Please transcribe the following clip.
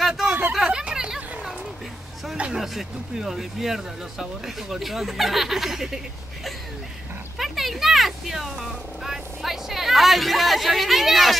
Todos atrás. Siempre le hacen lo mismo. Son unos estúpidos de mierda, los aborrezco con toda mi alma. Falta Ignacio. Ay, sí. Ay, mirá, ya viene Ignacio.